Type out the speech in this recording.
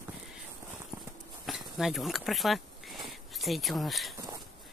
Наденка пришла, встретила нас.